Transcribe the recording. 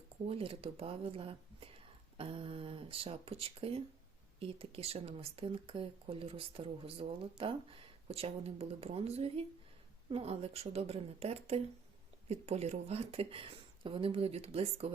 Колір додала шапочки і такі ще намистинки кольору старого золота, хоча вони були бронзові, ну, але якщо добре натерти, відполірувати, вони будуть відблискувати.